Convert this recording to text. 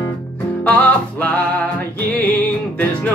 are flying. There's no